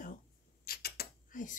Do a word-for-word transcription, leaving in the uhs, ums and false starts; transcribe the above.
Hi.